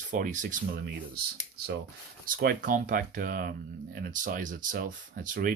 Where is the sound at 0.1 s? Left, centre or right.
Right.